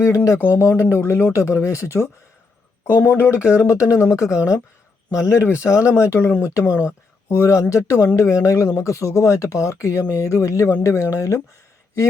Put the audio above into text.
വീടിന്റെ കോമ്പൗണ്ടിന്റെ ഉള്ളിലോട്ട് പ്രവേശിച്ചു. കോമ്പൗണ്ടിലോട്ട് കയറുമ്പോൾ തന്നെ നമുക്ക് കാണാം നല്ലൊരു വിശാലമായിട്ടുള്ളൊരു മുറ്റമാണ്. ഒരു 5-8 വണ്ടി വേണമെങ്കിൽ നമുക്ക് സുഖമായിട്ട് പാർക്ക് ചെയ്യാം. ഏത് വലിയ വണ്ടി വേണമെങ്കിലും ഈ.